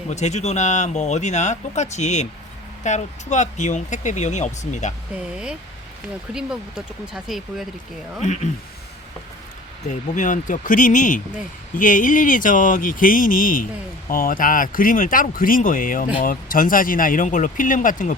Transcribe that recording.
뭐 제주도나 뭐 어디나 똑같이 따로 추가 비용, 택배 비용이 없습니다. 네. 그러면 그림본부터 조금 자세히 보여드릴게요. 네, 보면 저 그림이 이게 일일이 저기 개인이 다 그림을 따로 그린 거예요. 뭐 전사지나 이런 걸로 필름 같은 거.